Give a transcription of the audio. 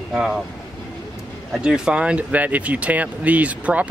I do find that if you tamp these properly,